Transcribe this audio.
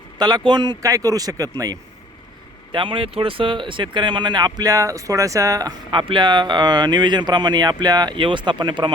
त्याला कोण काय करू शकत नाही. त्यामुळे थोडंसं शेतकऱ्यांच्या मनाने आपल्या थोड्याशा आपल्या नियोजनप्रमाणे, आपल्या व्यवस्थापनेप्रमाणे.